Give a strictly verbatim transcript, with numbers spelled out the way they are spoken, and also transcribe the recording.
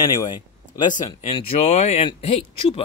Anyway, listen, enjoy, and hey, Chupa.